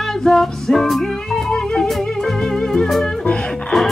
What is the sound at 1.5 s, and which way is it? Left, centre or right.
Music, centre.